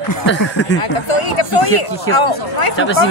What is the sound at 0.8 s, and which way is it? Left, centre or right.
Speech, left.